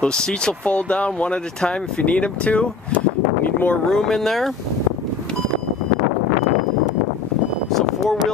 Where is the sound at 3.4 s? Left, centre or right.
Left.